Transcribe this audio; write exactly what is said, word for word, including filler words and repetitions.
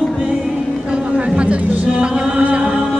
然后还它这里有地方可以拔下来。